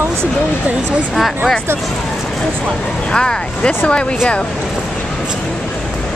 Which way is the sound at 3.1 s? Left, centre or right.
Centre.